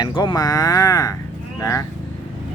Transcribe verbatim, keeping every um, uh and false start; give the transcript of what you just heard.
นก็มานะ